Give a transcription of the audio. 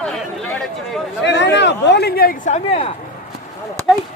Bowling Sami.